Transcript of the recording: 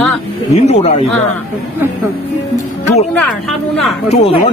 您住这儿一直？住这儿，他住那儿。住了多少？